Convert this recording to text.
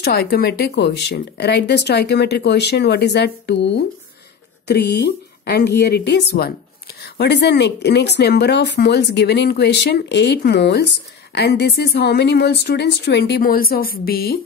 Stoichiometric coefficient. Write the stoichiometric coefficient. What is that? 2, 3, and here it is 1. What is the next number of moles given in question? 8 moles. And this is how many moles, students? 20 moles of B.